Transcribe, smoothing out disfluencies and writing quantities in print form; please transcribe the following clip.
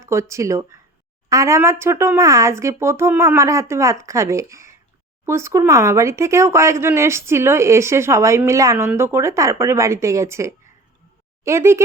করছিল। আর আমার ছোট মা আজকে প্রথম মামার হাতে ভাত খাবে। পুষ্কুর মামা বাড়ি থেকেও কয়েকজন এসছিল, এসে সবাই মিলে আনন্দ করে তারপরে বাড়িতে গেছে। এদিকে।